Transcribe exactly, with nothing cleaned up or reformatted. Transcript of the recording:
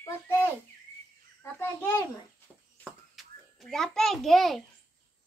Botei. Já peguei, mãe. Já peguei.